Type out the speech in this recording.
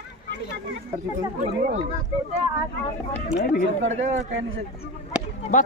नहीं भीड़ पड़ जाएगा, कह नहीं सकते।